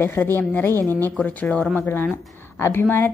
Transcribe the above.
ഹൃദയം നിറയെ നിന്നെക്കുറിച്ചുള്ള ഓർമ്മകളാണ്. അഭിമാന.